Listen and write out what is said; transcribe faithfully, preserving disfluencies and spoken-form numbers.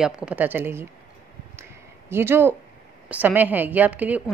आपको पता चलेगी। ये जो समय है ये आपके लिए।